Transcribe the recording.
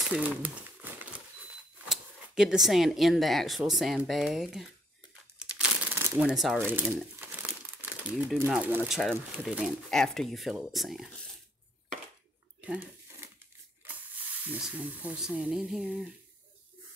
To get the sand in the actual sandbag when it's already in it. You do not want to try to put it in after you fill it with sand. Okay. I'm just going to pour sand in here.